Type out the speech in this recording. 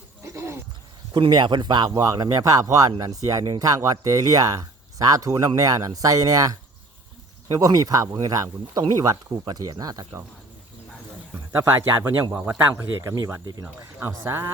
คุณแม่เพิ่นฝากบอกนะแม่ผ้าพรนั่นเสียหนึ่งทางออสเตรเลีย สาธุน้ำแน่นั่นใส่แน่ คือบ่มีภาพบ่คือทางคุณต้องมีวัดคู่ประเทศนะตะเกา แต่พระอาจารย์เพิ่นยังบอกว่าต่างประเทศก็มีวัดเด้พี่น้องเอาสา